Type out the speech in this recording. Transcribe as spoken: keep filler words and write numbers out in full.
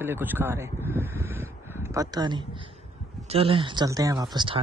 लिए कुछ खा रहे हैं, पता नहीं। चले चलते हैं वापस।